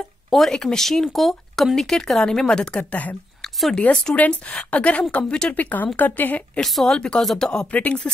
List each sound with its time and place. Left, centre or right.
0.3 s speech: centre
2.8 s a woman's voice: left
6.6 s speech: centre
7.7 s speech: left